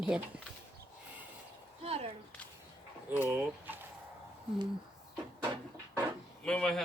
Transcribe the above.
เห็ด Här är de. Ja. อืม Men vad.